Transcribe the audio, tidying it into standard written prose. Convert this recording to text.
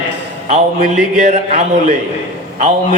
আওয়ামী লীগের আমলে আওয়ামী।